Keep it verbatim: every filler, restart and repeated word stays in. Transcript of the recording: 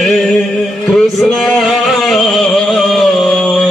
Krishna.